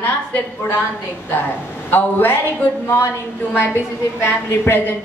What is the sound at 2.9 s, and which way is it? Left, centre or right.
Speech, left.